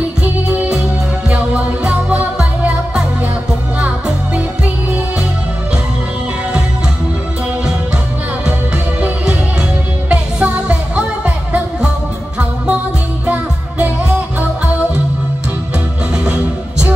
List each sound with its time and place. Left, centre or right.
0.2 s music: right
9.0 s music: centre
13.3 s music: centre